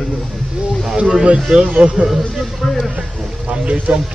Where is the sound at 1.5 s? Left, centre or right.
Right.